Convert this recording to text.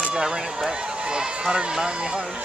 The guy ran it back like 109 yards.